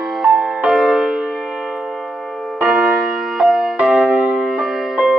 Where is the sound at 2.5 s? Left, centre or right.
Right.